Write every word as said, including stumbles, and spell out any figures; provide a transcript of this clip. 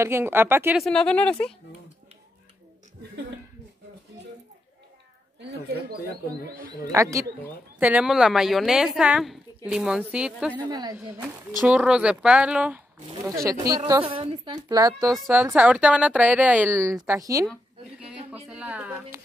¿Alguien? ¿Apá, quieres una dona ahora sí? Aquí tenemos la mayonesa, limoncitos, churros de palo, los chetitos, platos, salsa. Ahorita van a traer el tajín.